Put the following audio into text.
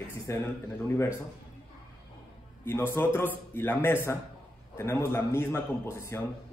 Existen en el universo. Y nosotros y la mesa tenemos la misma composición.